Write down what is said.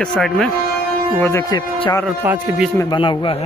Side में वो देखिए 4 और 5 के बीच में बना हुआ है।